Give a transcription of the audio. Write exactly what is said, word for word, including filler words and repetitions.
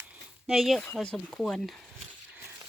ได้เยอะพอสมควร